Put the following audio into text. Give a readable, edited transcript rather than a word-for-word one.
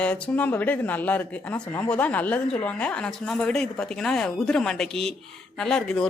சுண்ணாம்பை விட இது நல்லா இருக்குது. ஆனால் சுண்ணாம்பு தான் நல்லதுன்னு சொல்லுவாங்க. ஆனால் சுண்ணாம்பை விட இது பார்த்திங்கன்னா உதிர மண்டைக்கு நல்லா இருக்குது. இது.